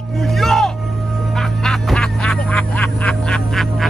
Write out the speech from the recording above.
Nou yo!